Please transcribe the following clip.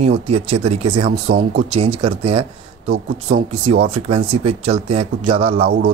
होती अच्छे तरीके से। हम सॉन्ग को चेंज करते हैं तो कुछ सॉन्ग किसी और फ्रिक्वेंसी पे चलते हैं, कुछ ज़्यादा लाउड।